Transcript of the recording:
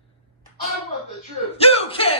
I want the truth. You can't.